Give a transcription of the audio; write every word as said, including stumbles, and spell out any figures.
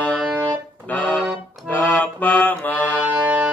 ध ध प म।